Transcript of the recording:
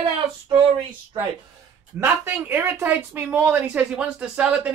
Our story straight. Nothing irritates me more than he says he wants to sell it, then